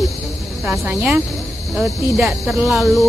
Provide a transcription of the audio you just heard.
Rasanya tidak terlalu.